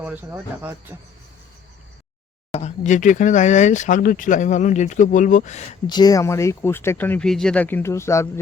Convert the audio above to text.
আমাদের সঙ্গে আবার দেখা হচ্ছে। জেঠু এখানে দাঁড়িয়ে দাঁড়িয়ে শাক ধুচ্ছিলো। আমি ভাবলাম জেঠুকে বলবো যে আমার এই কোর্সটা একটুখানি ভিজিয়ে দাও, কিন্তু তার।